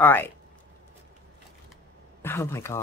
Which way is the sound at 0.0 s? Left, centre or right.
Centre.